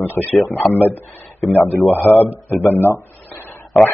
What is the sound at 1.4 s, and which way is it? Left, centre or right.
Speech, left.